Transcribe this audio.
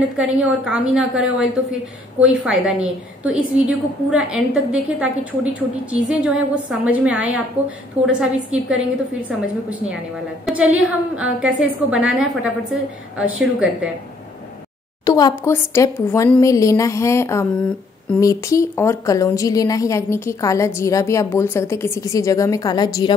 करेंगे और काम ही ना करे ऑयल तो फिर कोई फायदा नहीं है। तो इस वीडियो को पूरा एंड तक देखें ताकि छोटी छोटी चीजें जो है वो समझ में आए आपको। थोड़ा सा भी स्किप करेंगे तो फिर समझ में कुछ नहीं आने वाला। तो चलिए हम कैसे इसको बनाना है फटाफट से शुरू करते हैं। तो आपको स्टेप 1 में लेना है मेथी और कलौंजी लेना है, यानी कि काला जीरा भी आप बोल सकते हैं, किसी किसी जगह में काला जीरा।